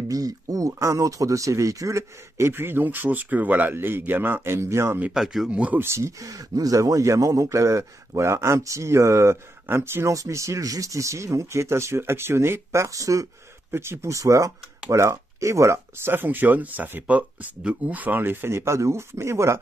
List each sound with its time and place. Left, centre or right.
0.1 s speech: right
5.1 s speech: centre
5.5 s speech: centre
5.8 s speech: right
13.7 s speech: right